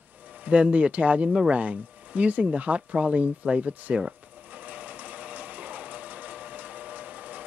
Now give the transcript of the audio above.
Then the Italian meringue, using the hot praline flavored syrup.